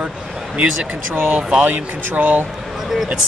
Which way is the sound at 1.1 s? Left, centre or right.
Right.